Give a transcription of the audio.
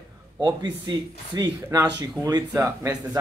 Opisi svih naših ulica mesne.